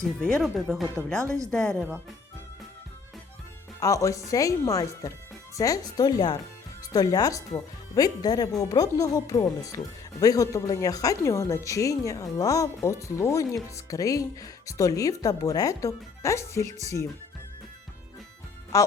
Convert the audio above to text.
Ці вироби виготовлялись з дерева. А ось цей майстер – це столяр. Столярство – вид деревообробного промислу, виготовлення хатнього начиння, лав, ослонів, скринь, столів, табуреток та стільців. А